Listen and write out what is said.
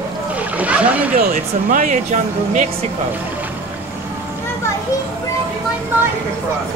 The jungle, it's a Maya jungle, Mexico. No, but he read my mind.